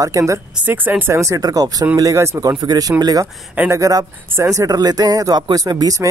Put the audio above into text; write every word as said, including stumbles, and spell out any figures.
के अंदर six and seven seater का ऑप्शन मिलेगा, इसमें कॉन्फ़िगरेशन मिलेगा। एंड अगर आप सेवन सीटर लेते हैं तो आपको इसमें बीच में।